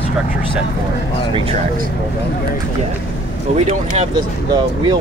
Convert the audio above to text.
Structure set for retracts. Yeah. But we don't have the wheel.